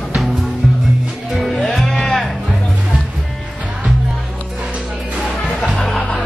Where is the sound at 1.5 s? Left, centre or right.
Centre.